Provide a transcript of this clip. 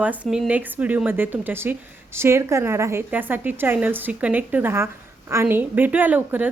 मी next व्हिडिओमध्ये तुमच्याशी share करणार आहे. त्यासाठी चॅनलशी कनेक्ट राहा आणि भेटूया लवकरच.